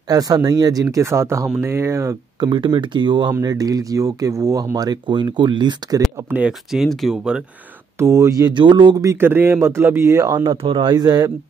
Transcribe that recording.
ऐसा नहीं है जिनके साथ हमने कमिटमेंट की हो, हमने डील की हो कि वो हमारे कॉइन को लिस्ट करें अपने एक्सचेंज के ऊपर। तो ये जो लोग भी कर रहे हैं मतलब ये अनऑथोराइज है।